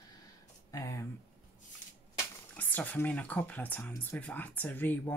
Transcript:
stuff. I mean, a couple of times we've had to re-wash.